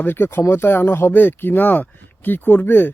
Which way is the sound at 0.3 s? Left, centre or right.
Left.